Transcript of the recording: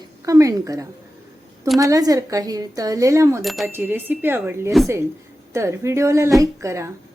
Comment करा. तुम्हाला जर काही तळलेल्या मोदकाची रेसिपी आवडली असेल तर व्हिडिओला लाईक करा.